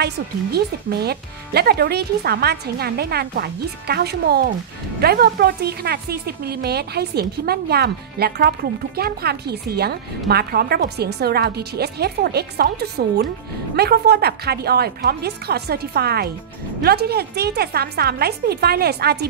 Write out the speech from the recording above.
สุดถึง 20 เมตร และแบตเตอรี่ที่สามารถใช้งานได้นานกว่า 29 ชั่วโมง Driver Pro G ขนาด 40 มิลลิเมตรให้เสียงที่แม่นยำ และครอบคลุมทุกย่านความถี่เสียง มาพร้อมระบบเสียง Surround DTS Headphone X 2.0 ไมโครโฟนแบบ Cardioid พร้อม Discord Certified Logitech G733 Lightspeed Wireless RGB.